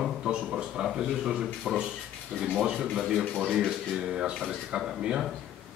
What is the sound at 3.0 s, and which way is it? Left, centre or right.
Speech, centre.